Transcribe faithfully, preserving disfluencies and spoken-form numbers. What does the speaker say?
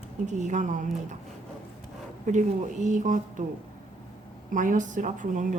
이게 이가 나옵니다. 그리고 이것도 마이너스를 앞으로 넘겨.